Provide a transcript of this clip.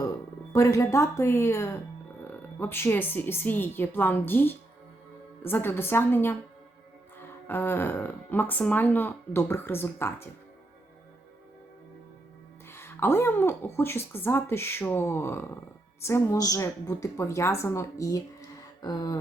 Переглядати вообще свій план дій задля досягнення максимально добрих результатів. Але я вам хочу сказати, що це може бути пов'язано і